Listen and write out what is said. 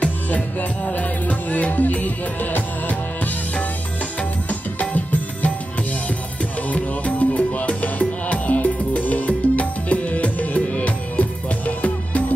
sagala eusina. Ya Allah nu Maha Agung.